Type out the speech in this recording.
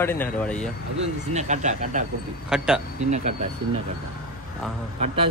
என்ன கருவாடு ஐயா? அது வந்து சின்ன கட்டா, கட்டா குட்டி. கட்டா. சின்ன கட்டா, சின்ன கட்டா. கட்டா.